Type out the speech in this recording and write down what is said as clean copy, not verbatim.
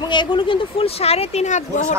এবং এগুলো কিন্তু ফুল 3.5 হাত বহর।